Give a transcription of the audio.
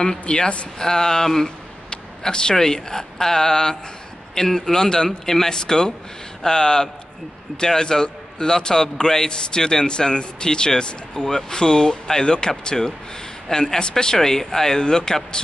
Yes, actually, in London, in my school, there is a lot of great students and teachers who I look up to, and especially I look up.